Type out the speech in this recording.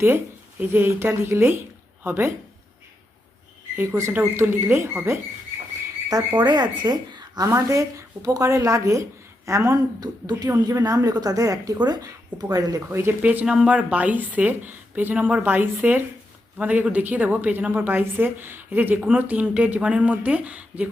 এই যে এইটা লিখলেই হবে, এই কোশ্চেনটা উত্তর লিখলেই হবে। তারপরে আছে আমাদের উপকারে লাগে এমন দুটি অণুজীবের নাম লেখো, তাদের একটি করে উপকারিতা লেখো। এই যে পেজ নম্বর 22-এর, পেজ নম্বর 22-এর তোমাদেরকে একটু দেখিয়ে দেবো। পেজ নম্বর 22-এর এই যে যে কোনো তিনটে জীবাণুর মধ্যে যে